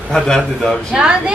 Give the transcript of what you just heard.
Hadi hadi daha bir şey. Ya.